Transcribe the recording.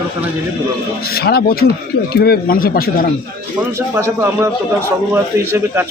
18খানা জেলে প্রোগ্রাম করি। সারা বছর কিভাবে মানুষের পাশে দাঁড়ান? মানুষের পাশে তো আমরা টোটাল সর্বভারতীয় হিসেবে কাজ।